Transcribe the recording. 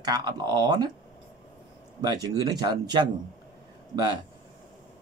ការអត់ល្អណា។ បាទ ជំងឺហ្នឹងច្រើនអញ្ចឹង បាទ។